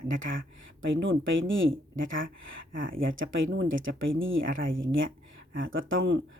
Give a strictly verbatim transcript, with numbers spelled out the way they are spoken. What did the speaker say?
นะคะ ไปนู่นไปนี่นะคะ อยากจะไปนู่นอยากจะไปนี่อะไรอย่างเงี้ย ก็ต้อง